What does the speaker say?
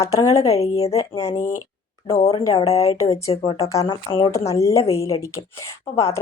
പാത്രങ്ങൾ കഴുകിയത് ഞാൻ ഈ ഡോറിന്റെ അവിടെയായിട്ട് വെച്ചേക്കും കേട്ടോ. കാരണം അങ്ങോട്ട് നല്ല വെയിലടിക്കും. അപ്പോൾ പാത്രം.